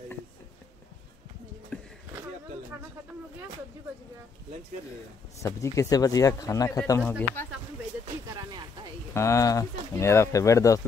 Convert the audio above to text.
खाना खत्म हो गया, सब्जी बच गया। लंच कर लिया। सब्जी कैसे बच गया, खाना खत्म हो गया। पास आपने बेइज्जती कराने आता है ये। हाँ, मेरा फेवरेट दोस्त।